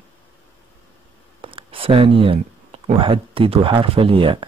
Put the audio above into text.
ثانيا أحدد حرف الياء.